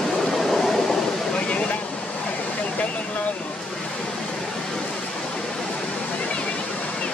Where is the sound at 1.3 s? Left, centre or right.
Left.